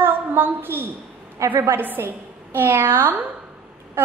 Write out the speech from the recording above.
Monkey. Everybody say M.